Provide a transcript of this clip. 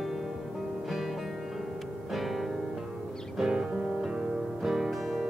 (no speech)